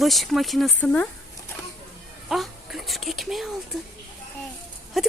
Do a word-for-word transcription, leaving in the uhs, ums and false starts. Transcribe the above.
Bulaşık makinesini. Ah, Göktürk ekmeği aldı. Hadi.